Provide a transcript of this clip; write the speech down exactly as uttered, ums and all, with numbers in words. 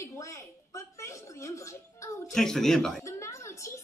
Way, but thanks for the invite. Oh, Thanks for the invite. The Mallow Tea.